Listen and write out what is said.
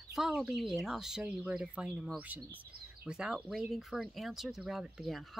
Follow me and I'll show you where to find emotions." Without waiting for an answer, the rabbit began